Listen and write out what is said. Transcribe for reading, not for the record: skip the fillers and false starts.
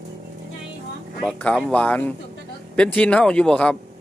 บักขามหวาน เป็นทินเฮาอยู่บ่ครับ